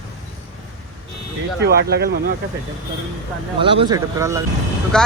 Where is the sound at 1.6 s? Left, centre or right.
Right.